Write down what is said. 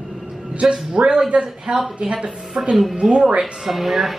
It just really doesn't help that you have to freaking lure it somewhere.